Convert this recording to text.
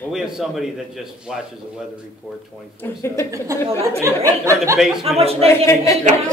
Well, we have somebody that just watches the weather report 24/7. Well, that's great. They're in the basement over How much do they get on King Street. paid now?